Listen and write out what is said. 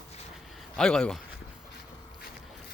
아이고 아이고.